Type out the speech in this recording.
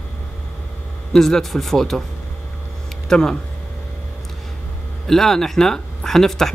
نزلت في الفوتو. تمام. الآن إحنا حنفتح.